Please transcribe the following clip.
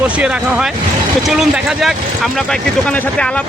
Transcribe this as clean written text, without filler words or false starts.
বসিয়ে রাখা হয়। তো চলুন দেখা যাক, আমরা কয়েকটি দোকানের সাথে আলাপ।